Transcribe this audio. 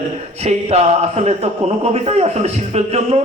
সেইটা আসলে তো কোনো কবিতাই আসলে শিল্পের জন্য।